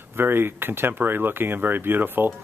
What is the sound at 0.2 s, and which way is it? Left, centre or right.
Speech, right.